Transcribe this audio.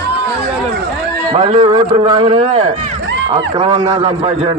మళ్ళీ ఓట్లు రాగానే అక్రమంగా సంపాదించిన.